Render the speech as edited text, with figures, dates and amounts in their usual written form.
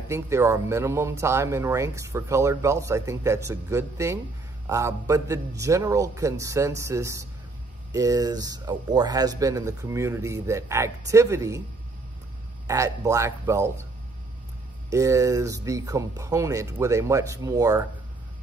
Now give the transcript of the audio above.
Think there are minimum time and ranks for colored belts. I think that's a good thing. But the general consensus is, or has been in the community, that activity at black belt is the component with a much more